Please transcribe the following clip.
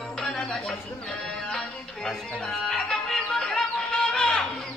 Wajika, wajika.